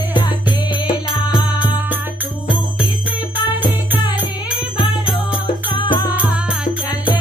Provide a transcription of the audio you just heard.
अकेला। तू किस पर करे भरोसा, चल।